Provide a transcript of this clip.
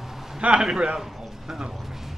I remember that was an old one.